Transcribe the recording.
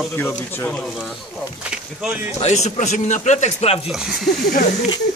Robicie. A jeszcze proszę mi napletek sprawdzić.